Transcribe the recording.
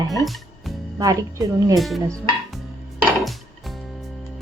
आहे. बारीक चिरून घ्यायचे लसूण.